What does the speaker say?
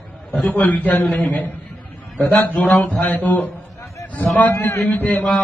હજુ કોઈ વિચાર્યું નહીં મેં. કદાચ જોડાણ થાય તો સમાજને કેવી રીતે એમાં.